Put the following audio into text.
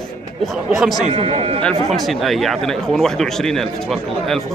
1050، 1050. اي عطينا اخوان 21000 تبارك الله. 1000.